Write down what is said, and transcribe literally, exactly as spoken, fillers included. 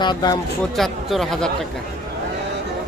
দাম পঁচাত্তর হাজার টাকা।